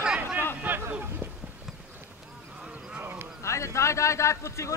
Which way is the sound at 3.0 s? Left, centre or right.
Right.